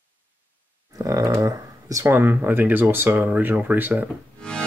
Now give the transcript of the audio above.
This one I think is also an original preset.